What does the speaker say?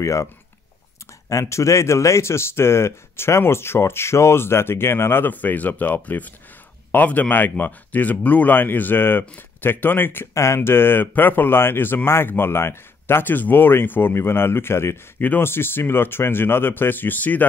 And today, the latest tremors chart shows that, again, another phase of the uplift of the magma. This blue line is a tectonic and the purple line is a magma line. That is worrying for me when I look at it. You don't see similar trends in other places. You see that.